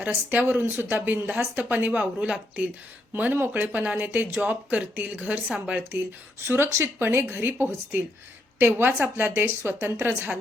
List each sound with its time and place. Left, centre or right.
0.0 s speech: right
3.1 s speech: right
6.4 s a woman's voice: right